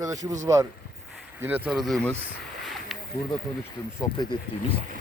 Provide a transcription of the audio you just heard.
Arkadaşımız var. Yine tanıdığımız, burada tanıştığımız, sohbet ettiğimiz.